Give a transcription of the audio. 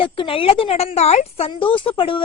நல்லது நடந்தால் சந்தோஷப்படுவர்.